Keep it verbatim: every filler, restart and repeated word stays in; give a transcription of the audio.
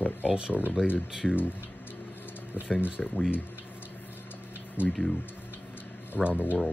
But also related to the things that we we do around the world.